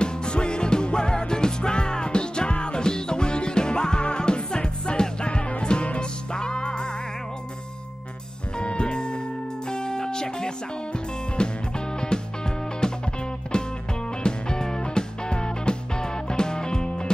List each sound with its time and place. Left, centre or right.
0.0 s music: left
8.5 s music: left